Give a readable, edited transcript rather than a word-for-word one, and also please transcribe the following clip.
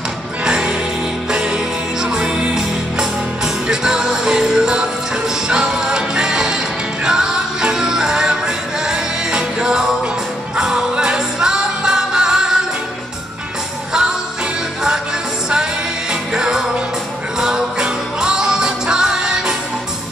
8 days a week is not enough to show I can love you every day, girl. Always on my mind. How can I can say, girl, love you all the time.